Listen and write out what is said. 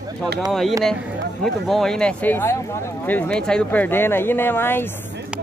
Jogão aí, né? Muito bom aí, né? Vocês, infelizmente, saíram perdendo aí, né? Mas.